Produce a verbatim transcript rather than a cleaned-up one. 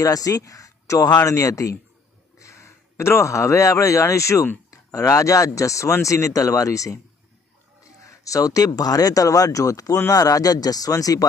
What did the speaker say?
અધિરાજસિંહ ચૌહાણની હતી. મિત્રો, હવે આપણે જાણીશું રાજા જસવંતસિંહની તલવાર વિશે. સૌથી ભારે તલવાર જોધપુરના રાજા જસવંતસિંહ.